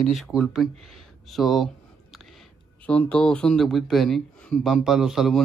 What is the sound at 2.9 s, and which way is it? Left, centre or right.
Speech, centre.